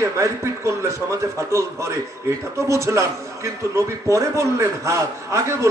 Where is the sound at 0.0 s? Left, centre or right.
Right.